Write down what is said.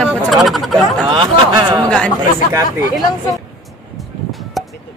Sa kami pupunta. So mag-aantay na. Ilang.